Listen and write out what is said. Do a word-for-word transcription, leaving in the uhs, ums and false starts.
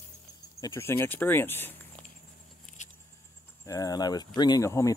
Interesting experience. And I was bringing a homie.